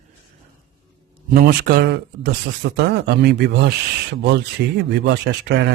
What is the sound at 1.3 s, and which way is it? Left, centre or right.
Speech, right.